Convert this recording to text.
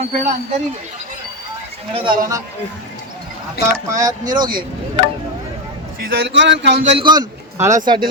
पेढा आणि गरीब आहे. शिंगडा झाला ना आता, पायात निरोग आहे. शिजाईल कोण आणि खाऊन जाईल कोण? हळदसाठी.